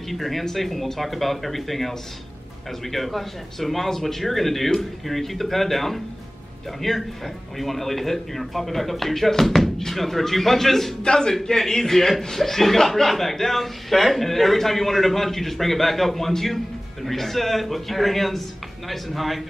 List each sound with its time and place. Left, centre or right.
0.1 s a man's voice: centre
11.0 s a man's voice: centre